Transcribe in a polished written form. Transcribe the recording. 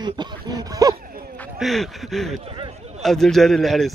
عبد الجليل العريس.